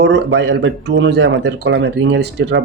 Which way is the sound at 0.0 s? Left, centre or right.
Right.